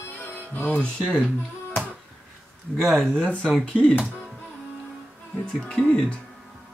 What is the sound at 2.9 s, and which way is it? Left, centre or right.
Speech, centre.